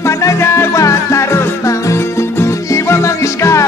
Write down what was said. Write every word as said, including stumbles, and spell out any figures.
Manaña aguantaruspa, iwaman.